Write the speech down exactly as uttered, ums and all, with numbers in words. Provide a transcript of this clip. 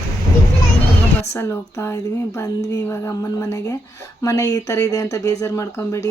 ಇವಾಗ ಬಸ್ಸಲ್ಲಿ ಹೋಗ್ತಾ ಇದ್ವಿ, ಬಂದ್ವಿ ಇವಾಗ ಅಮ್ಮನ ಮನೆಗೆ. ಮನೆ ಈ ಥರ ಇದೆ ಅಂತ ಬೇಜಾರು ಮಾಡ್ಕೊಬೇಡಿ.